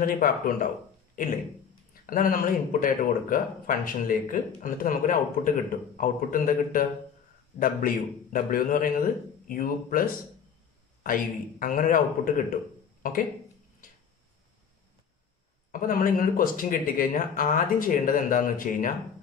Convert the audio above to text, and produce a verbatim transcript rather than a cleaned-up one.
പാർട്ടും ഉണ്ടാവും, ഇല്ലേ? അതാണ് നമ്മൾ ഇൻപുട്ടായിട്ട് കൊടുക്കുക ഫംഗ്ഷനിലേക്ക്. എന്നിട്ട് നമുക്കൊരു ഔട്ട്പുട്ട് കിട്ടും. ഔട്ട്പുട്ട് എന്താ കിട്ടുക? ഡബ്ല്യു. ഡബ്ല്യു എന്ന് പറയുന്നത് U plus I V. അങ്ങനെ ഒരു ഔട്ട്പുട്ട് കിട്ടും. ഓക്കെ, അപ്പോൾ നമ്മൾ ഇങ്ങനൊരു ക്വസ്റ്റ്യൻ കിട്ടിക്കഴിഞ്ഞാൽ ആദ്യം ചെയ്യേണ്ടത് എന്താണെന്ന് വെച്ച് കഴിഞ്ഞാൽ